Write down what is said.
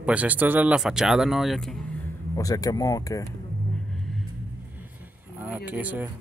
Pues esta es la fachada, ¿no? Y aquí. O se quemó, ¿o qué? Aquí se.